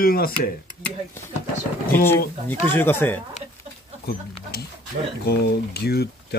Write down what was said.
がせこの肉汁がせこうギューって。